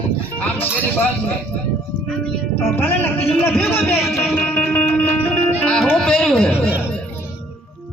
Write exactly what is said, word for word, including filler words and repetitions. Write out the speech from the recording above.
આમ શેરી બંધ છે. તો ભલે ને, એમના ભેગો બેસી જાય. આ હું પહેર્યું છે?